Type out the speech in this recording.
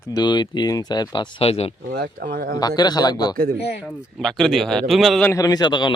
2 3 4 5 6 জন। বাক করে খা লাগবো। বাক করে দিও। হ্যাঁ, তুমি তো জানি হার মিছা তো।